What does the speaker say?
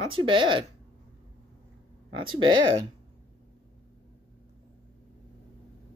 Not too bad. Not too bad.